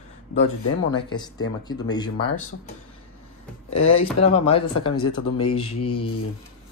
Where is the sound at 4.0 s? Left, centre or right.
Centre.